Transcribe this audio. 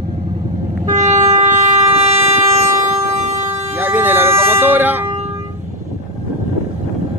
Ya viene la locomotora.